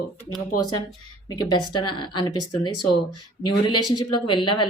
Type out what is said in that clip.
New person మీకు best అని అనిపిస్తుంది. సో, న్యూ రిలేషన్షిప్లోకి వెళ్ళినా.